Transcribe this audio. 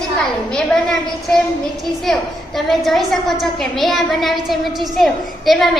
મેં બનાવી છે મીઠી સેવ. તમે જોઈ શકો છો કે મેં આ બનાવી છે મીઠી સેવ. તેમાં મેં